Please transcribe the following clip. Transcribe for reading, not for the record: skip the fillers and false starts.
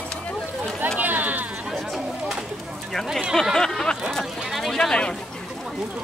やんねえよ。嫌だよ。